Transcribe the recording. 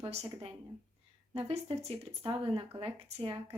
Повсякдення. На виставці представлена колекція.